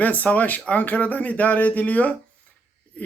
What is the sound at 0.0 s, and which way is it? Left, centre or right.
Speech, left.